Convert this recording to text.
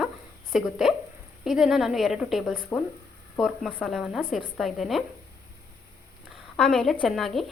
ಸಿಗುತ್ತೆ. ಇದನ್ನು ನಾನು 2 table spoon pork ಮಸಾಲವನ್ನು ಸೇರಿಸ್ತಾ ಇದ್ದೇನೆ. ಆಮೇಲೆ ಚೆನ್ನಾಗಿ.